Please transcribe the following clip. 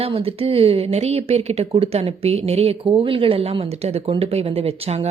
வந்துட்டு நிறைய பேர்கிட்ட கொடுத்து அனுப்பி நிறைய கோவில்கள் எல்லாம் வந்துட்டு அதை கொண்டு போய் வந்து வச்சாங்க.